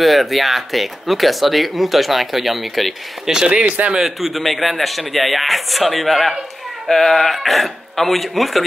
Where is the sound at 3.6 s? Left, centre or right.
Right.